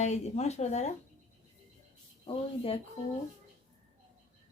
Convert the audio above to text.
এই যে মনে সরে দাঁড়া, ওই দেখো।